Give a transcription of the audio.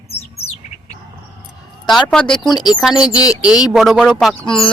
তারপর দেখুন এখানে যে এই বড় বড়।